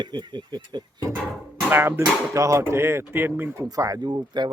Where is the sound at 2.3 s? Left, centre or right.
Right.